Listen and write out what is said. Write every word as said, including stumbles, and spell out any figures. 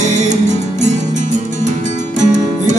Y